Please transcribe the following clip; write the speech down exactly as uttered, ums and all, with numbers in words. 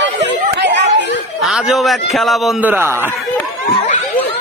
আজব এক খেলা বন্ধুরা।